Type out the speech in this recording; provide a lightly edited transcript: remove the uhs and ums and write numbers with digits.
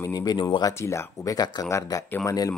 Nin bɛ nin wagati la, u bɛ ka kangari da Emmanuel.